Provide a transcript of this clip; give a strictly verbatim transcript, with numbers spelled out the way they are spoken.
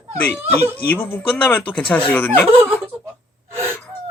근데 이, 이 부분 끝나면 또 괜찮으시거든요?